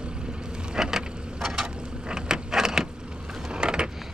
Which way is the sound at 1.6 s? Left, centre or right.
Right.